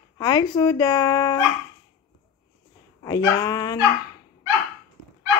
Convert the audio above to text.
Hi, Suda! Ayan.